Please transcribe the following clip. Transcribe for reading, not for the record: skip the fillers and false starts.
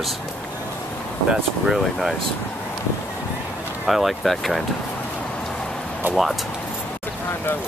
That's really nice. I like that kind a lot.